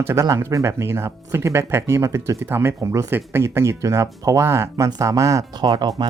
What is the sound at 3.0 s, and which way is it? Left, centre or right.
Speech, right.